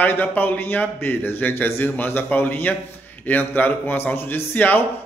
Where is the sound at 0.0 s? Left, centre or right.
Left.